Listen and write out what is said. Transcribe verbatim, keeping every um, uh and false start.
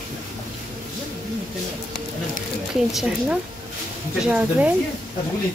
كاين حتى هنا جافيل.